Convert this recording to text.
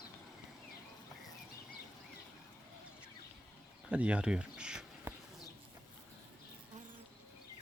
Hadi yarıyormuş.